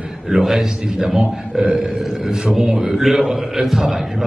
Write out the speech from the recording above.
Le reste, évidemment, feront leur travail.